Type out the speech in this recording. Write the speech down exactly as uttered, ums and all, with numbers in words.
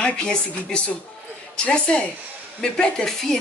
Adwene asi biribi so. Kyerɛ sɛ me brɛda fie.